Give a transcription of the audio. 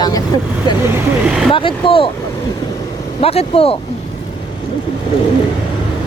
Bakit po? Bakit po?